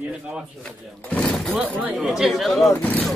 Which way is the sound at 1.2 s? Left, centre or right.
Centre.